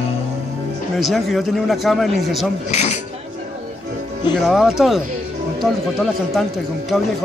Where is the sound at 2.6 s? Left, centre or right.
Left.